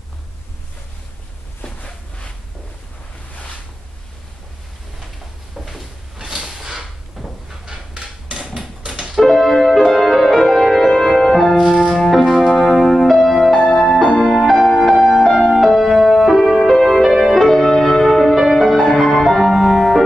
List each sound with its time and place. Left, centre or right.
6.4 s a sound: centre
7.7 s a sound: right
9.3 s music: centre
11.5 s music: centre
13.5 s music: centre
14.2 s music: centre
15.2 s music: centre